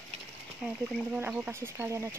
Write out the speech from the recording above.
Nah itu teman-teman, aku kasih sekalian aja.